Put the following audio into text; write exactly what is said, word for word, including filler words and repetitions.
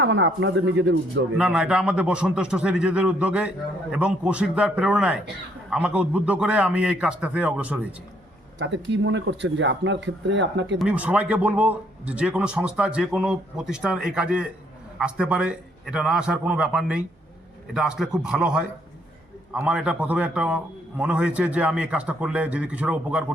মানে আপনাদের নিজেদের উদ্যোগে? না না, এটা আমাদের বসন্ত স্টোর্সের নিজেদের উদ্যোগে এবং কৌশিকদার প্রেরণায় আমাকে উদ্বুদ্ধ করে আমি এই কাজটাতে অগ্রসর হয়েছি। তাতে কি মনে করছেন যে আপনার ক্ষেত্রে আপনাকে আমি সবাইকে বলবো যে যে কোনো সংস্থা, যে কোনো প্রতিষ্ঠান এই কাজে আসতে পারে, এটা না আসার কোনো ব্যাপার নেই, এটা আসলে খুব ভালো হয়। আমার এটা প্রথমে একটা মনে হয়েছে যে আমি এই কাজটা করলে যদি কিছুটা উপকার করতে।